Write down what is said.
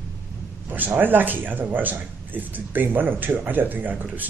Was I lucky? Otherwise, if there'd been one or two, I don't think I could have.